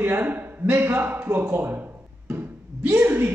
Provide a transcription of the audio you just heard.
Mega Prokol. 1